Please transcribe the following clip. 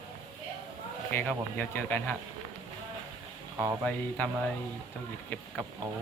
โอเคครับผมเดี๋ยวเจอกันฮะ ขอไปทำอะไรธุรกิจเก็บกระเป๋า